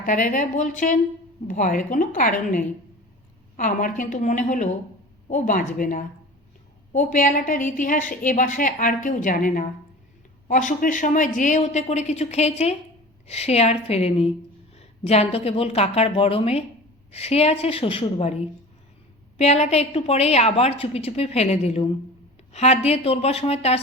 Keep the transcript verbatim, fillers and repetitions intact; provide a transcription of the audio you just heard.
ডাক্তারেরা বলছেন ভয়ের কোনো কারণ নেই। আমার কিন্তু মনে হলো ও বাঁচবে না। ও পেয়ালাটার ইতিহাস এ বাসায় আর কেউ জানে না। অসুখের সময় যে ওতে করে কিছু খেয়েছে সে আর ফেরেনি। জানতো কেবল কাকার বড় মেয়ে, সে আছে শ্বশুর বাড়ি। পেয়ালাটা একটু পরেই আবার চুপি চুপি ফেলে দিলুম। হাত দিয়ে তোলবার সময় তার।